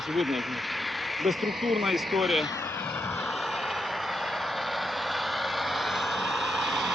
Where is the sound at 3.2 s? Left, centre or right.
Centre.